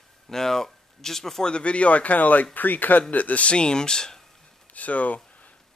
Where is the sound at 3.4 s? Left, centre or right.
Left.